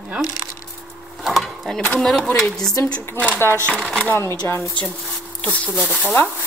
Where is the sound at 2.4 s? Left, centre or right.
Centre.